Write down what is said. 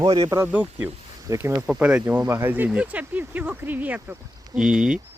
Морепродуктів, які ми в попередньому магазині. Куча пів кіло креветок. І.